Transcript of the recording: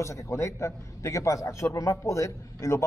Que conecta. Entonces, ¿qué pasa? Absorbe más poder y los